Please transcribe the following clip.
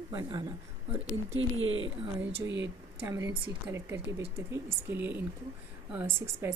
1 आना। और इनके लिए जो ये tamarind seed collect करके बेचते थे, इसके लिए इनको 6 पैसे।